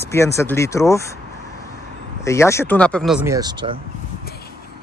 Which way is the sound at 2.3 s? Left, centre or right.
Centre.